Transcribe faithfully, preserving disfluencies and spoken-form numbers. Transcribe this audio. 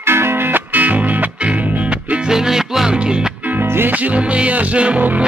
Прицельные планки. Вечером я же.